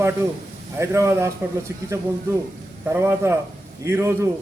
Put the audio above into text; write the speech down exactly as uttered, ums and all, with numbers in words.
పాటు హైదరాబాద్ హాస్పిటల్లో చికిత్స పొందుతూ తర్వాత ఈరోజు.